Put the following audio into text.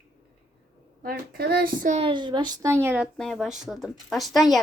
Arkadaşlar, baştan yaratmaya başladım. Baştan.